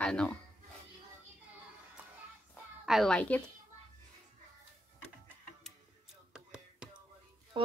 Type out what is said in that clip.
I don't know. I like it.